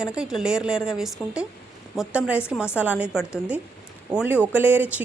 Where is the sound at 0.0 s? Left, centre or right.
Centre.